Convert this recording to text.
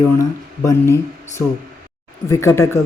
ಬನ್ನಿ. ಸೊ ವಿಕಟಕ.